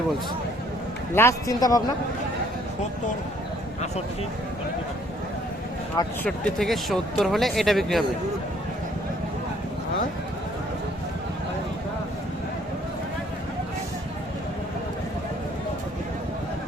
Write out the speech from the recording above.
বলছি। লাস্ট চিন্তা ভাবনা? 70, 68। 68 থেকে 70 হলে এটা বিক্রি হবে। হ্যাঁ।